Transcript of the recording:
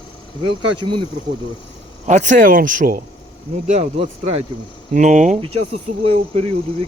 ВЛК чому не проходили? А це вам що? Ну де, в 23-му. Ну. Під час особливого періоду, в